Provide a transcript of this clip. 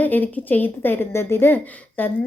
എനിക്ക് ചെയ്തു തരുന്നതിന് നന്ദി.